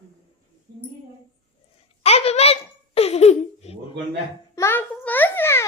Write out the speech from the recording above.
Happy birthday. ఊరుకోండి. మాకు.